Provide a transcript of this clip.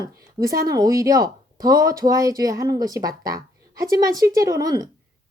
의사는 오히려 더 좋아해줘야 하는 것이 맞다. 하지만 실제로는